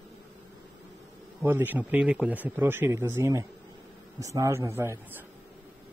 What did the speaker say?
Odličnu priliku da se proširi do zime u snažnu zajednicu.